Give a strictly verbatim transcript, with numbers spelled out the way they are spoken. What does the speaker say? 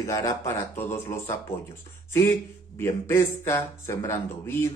Llegará para todos los apoyos. Sí, Bien Pesca, Sembrando Vida.